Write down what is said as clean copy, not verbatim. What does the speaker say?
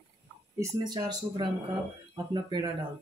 इसमें 400 ग्राम का अपना पेड़ा डाल।